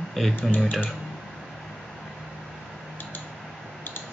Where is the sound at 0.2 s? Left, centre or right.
Centre.